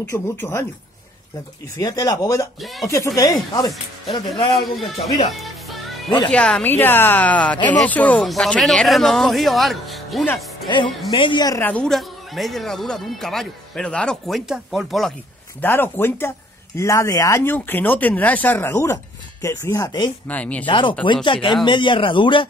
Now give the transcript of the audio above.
Muchos, muchos años. Y fíjate la bóveda. Hostia, ¿esto qué es? A ver, espérate, trae algo enganchado. Mira. Mira, hostia, mira, ¿qué es eso? Un cacho de hierro, ¿no? Hemos cogido algo. Es media herradura de un caballo. Pero daros cuenta, ponlo aquí. Daros cuenta la de años que no tendrá esa herradura. Que fíjate, madre mía, daros cuenta que es media herradura.